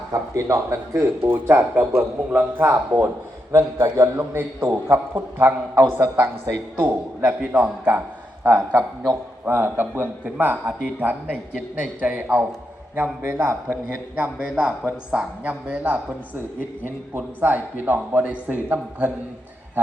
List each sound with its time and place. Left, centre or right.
0.1 s speech: right
1.3 s a man's voice: right
13.0 s speech: right
13.8 s a woman's voice: centre
17.2 s a man's voice: right